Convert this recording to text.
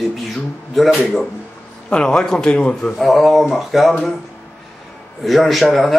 Des bijoux de la Bégum. Alors, racontez-nous un peu. Alors, remarquable, Jean Chavernac.